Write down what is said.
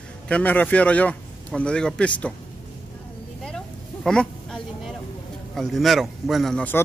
¿Qué me refiero yo cuando digo pisto? Al dinero. ¿Cómo? Al dinero. Al dinero. Bueno, nosotros.